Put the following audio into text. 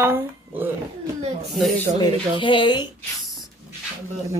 Look, she made a cakes.